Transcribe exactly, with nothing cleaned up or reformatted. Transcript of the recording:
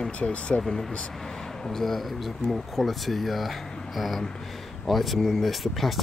M T oh seven. It was, it was a, it was a more quality uh, um, item than this. The plastic.